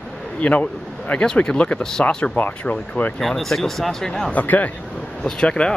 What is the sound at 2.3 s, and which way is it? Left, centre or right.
Speech, left.